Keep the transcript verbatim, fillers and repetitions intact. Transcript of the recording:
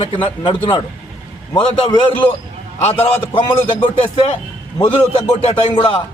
నడుతున్నాడు. మొదట వేర్లు, ఆ తర్వాత కొమ్మలు తెగ్గొట్టేస్తే మొదలు తెగ్గొట్టే టైం కూడా.